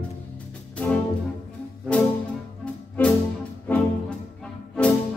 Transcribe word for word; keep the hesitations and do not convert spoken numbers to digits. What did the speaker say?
(no speech)